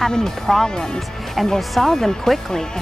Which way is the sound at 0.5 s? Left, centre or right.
Centre.